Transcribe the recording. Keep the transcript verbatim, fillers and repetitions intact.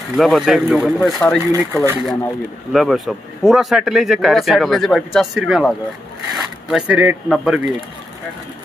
ले भाई देख लो भाई, सारा unique colour design आओगे। ले भाई सब पूरा सेट ले जे पूरा सेट ले जे भाई, पचासी रुपया लगा वैसे रेट नब्बे रुपये।